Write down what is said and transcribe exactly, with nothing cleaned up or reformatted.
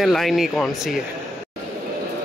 Line ही कौन सी है।